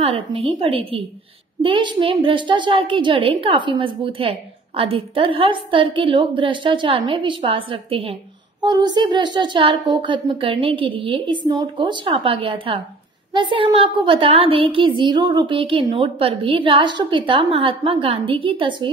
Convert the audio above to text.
भारत में ही पड़ी थी। देश में भ्रष्टाचार की जड़ें काफी मजबूत है। अधिकतर हर स्तर के लोग भ्रष्टाचार में विश्वास रखते हैं और उसी भ्रष्टाचार को खत्म करने के लिए इस नोट को छापा गया था। वैसे हम आपको बता दें कि 0 रुपए के नोट पर भी राष्ट्रपिता महात्मा गांधी की तस्वीर।